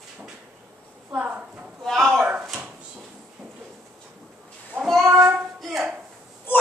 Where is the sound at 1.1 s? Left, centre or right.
Right.